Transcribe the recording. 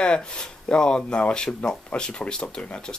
Oh no, I should not. I should probably stop doing that just.